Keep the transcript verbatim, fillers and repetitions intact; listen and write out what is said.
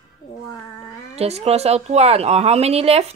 One. Just cross out one. Oh, how many left?